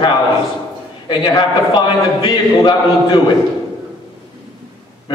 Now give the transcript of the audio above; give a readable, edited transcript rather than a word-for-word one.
Municipalities, and you have to find the vehicle that will do it.